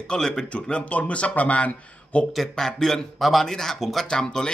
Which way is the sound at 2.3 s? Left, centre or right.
Centre.